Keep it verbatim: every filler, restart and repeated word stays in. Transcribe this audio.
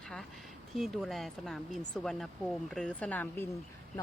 คะ ที่ดูแลสนามบินสุวรรณภูมิ หรือสนามบิน